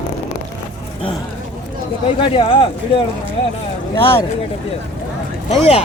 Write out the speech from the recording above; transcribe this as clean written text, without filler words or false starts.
கை காட்டியா video எடுக்கிறாங்க. யார் கையா?